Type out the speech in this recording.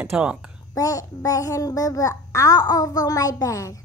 Talk. But him boo all over my bed.